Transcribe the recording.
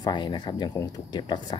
ไฟนะครับ ยังคงถูกเก็บรักษา